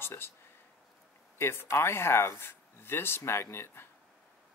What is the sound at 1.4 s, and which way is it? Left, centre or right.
Speech, left.